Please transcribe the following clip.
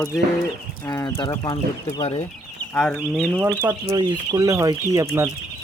সহজে তারা পান করতে পারে। আর ম্যানুয়াল পাত্র ইউজ করলে হয় কি আপনার।